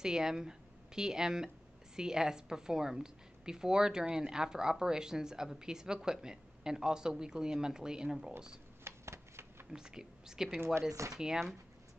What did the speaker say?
PMCS performed before, during, and after operations of a piece of equipment, and also weekly and monthly intervals. I'm skipping what is a TM.